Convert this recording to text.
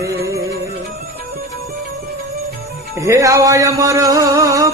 હે આવા અમર.